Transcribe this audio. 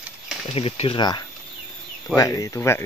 Sing gede ra. Tuwek.